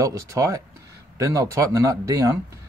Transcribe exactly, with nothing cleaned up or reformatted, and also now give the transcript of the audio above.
Belt was tight. Then they'll tighten the nut down.